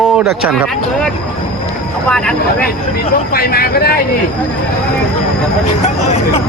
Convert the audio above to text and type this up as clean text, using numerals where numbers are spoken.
ดักชันครับ มีช่วงไฟมาก็ได้นี่